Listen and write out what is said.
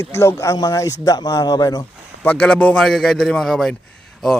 Itlog ang mga isda, mga kabayan, no. Pagkalabongan kay diri, mga kabayan. Oh.